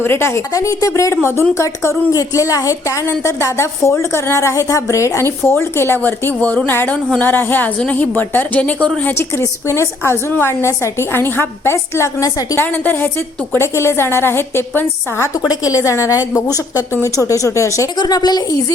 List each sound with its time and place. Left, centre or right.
0.0 s a woman's voice: left
0.5 s a woman's voice: left
1.1 s a woman's voice: left
9.1 s a woman's voice: left
12.2 s a woman's voice: left
12.5 s a woman's voice: left
15.4 s a woman's voice: left
17.9 s speech: left